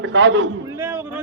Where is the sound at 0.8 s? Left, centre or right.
Centre.